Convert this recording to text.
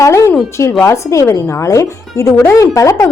தலையின் உச்சியில் வாசுதேவரின் ஆலயம். இது உடலின் பல